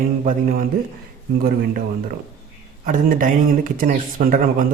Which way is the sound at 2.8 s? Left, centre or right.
Right.